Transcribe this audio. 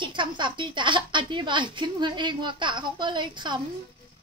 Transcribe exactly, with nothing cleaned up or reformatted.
คิดคำศัพท์ที่จะอธิบายขึ้นมาเองวากะเขาก็เลยขำ